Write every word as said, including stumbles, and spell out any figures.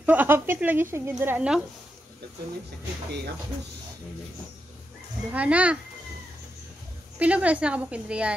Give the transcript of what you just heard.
Apit lagi siya gidra, no? Ito ni sakit kay hapos. Duha na. Pila ba sila kabuk Adrian?